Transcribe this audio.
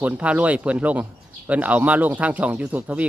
ผลพารวยเพิ่นลงเพิ่นเอามาลงทางช่อง YouTube ทวี